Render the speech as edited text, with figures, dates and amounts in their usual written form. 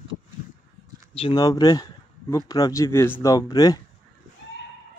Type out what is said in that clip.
Dzień dobry. Bóg prawdziwy jest dobry.